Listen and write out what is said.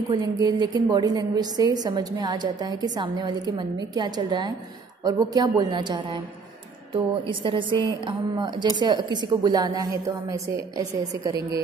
खोलेंगे, लेकिन body language से समझ में आ जाता है कि सामने वाले के मन में क्या चल रहा है और वो क्या बोलना चाह रहा है। तो इस तरह से हम जैसे किसी को बुलाना है तो हम ऐसे ऐसे ऐसे करेंगे।